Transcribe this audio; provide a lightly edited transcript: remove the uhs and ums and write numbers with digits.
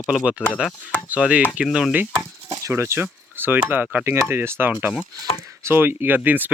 లోపల పోతుంది కదా, సో అది కింద ఉండి చూడొచ్చు. సో ఇట్లా కటింగ్ అయితే చేస్తూ ఉంటాము. సో ఇక దీని.